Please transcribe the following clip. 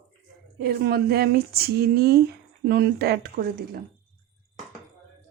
এর মধ্যে আমি চিনি, নুনটা অ্যাড করে দিলাম।